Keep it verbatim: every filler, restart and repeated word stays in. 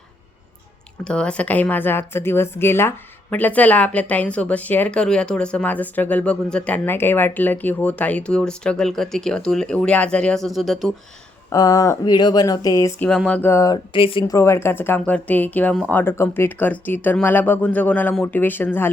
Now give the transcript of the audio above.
तर असं काही माझा आजचा दिवस गेला. म्हटलं चला आपल्या ताईंसोबत शेअर करूया थोडंसं माझं स्ट्रगल बघून जर त्यांनाही काही वाटलं की हो ताई, तू एवढं स्ट्रगल करते किंवा तू एवढी आजारी असूनसुद्धा तू व्हिडिओ बनवतेस किंवा मग ट्रेसिंग प्रोव्हाइड करायचं काम करते किंवा मग ऑर्डर कंप्लीट करते, तर मला बघून जर कोणाला मोटिवेशन झालं.